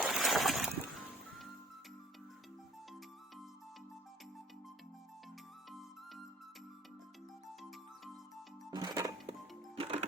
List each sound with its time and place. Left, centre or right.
0.0 s music: centre
8.7 s music: centre